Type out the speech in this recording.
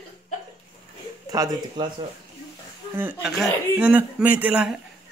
Tha di tik la cu. Na me te lai.